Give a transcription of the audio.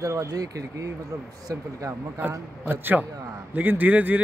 दरवाजे, खिड़की, मतलब सिंपल काम, मकान। अच्छा। हाँ। लेकिन धीरे धीरे।